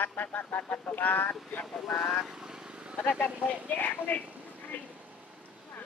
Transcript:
Bat, bat, bat, bat, bat, bat, bat. Ada kan banyak ni.